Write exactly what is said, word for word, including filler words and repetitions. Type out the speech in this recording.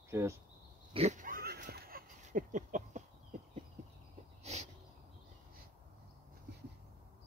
Cheers.